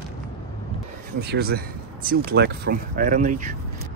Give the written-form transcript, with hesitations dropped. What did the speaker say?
And here's a tilt leg from IronRidge.